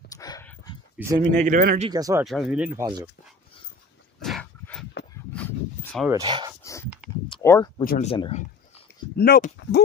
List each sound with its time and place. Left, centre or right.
0.1 s dog: centre
0.9 s speech: centre
1.4 s speech: right
1.9 s speech: centre
2.2 s speech: centre
4.2 s dog: centre
6.0 s speech: centre
6.6 s dog: centre
7.4 s speech: centre
7.8 s speech: left
8.1 s speech: left
9.1 s speech: left